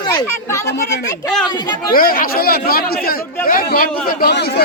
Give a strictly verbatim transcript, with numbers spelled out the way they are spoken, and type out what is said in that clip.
ভালো করে দেখে। এ আসলে ডট দিছে, এ ডট দিছে, ডট দিছে।